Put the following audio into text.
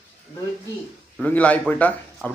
லுங்கி. லுங்கியில் ஆகி போயிட்டா? அப்படி.